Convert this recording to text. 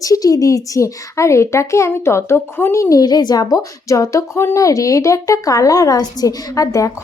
ছিটিয়ে দিয়েছি। আর এটাকে আমি ততক্ষণই নেড়ে যাব যতক্ষণ না রেড একটা কালার আসছে। আর দেখো।